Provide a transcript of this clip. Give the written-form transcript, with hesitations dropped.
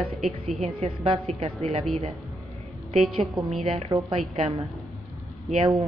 Exigencias básicas de la vida: techo, comida, ropa y cama. Y aún.